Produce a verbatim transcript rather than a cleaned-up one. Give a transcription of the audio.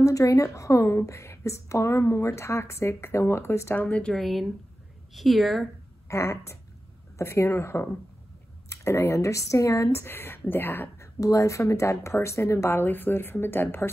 The drain at home is far more toxic than what goes down the drain here at the funeral home. And I understand that blood from a dead person and bodily fluid from a dead person.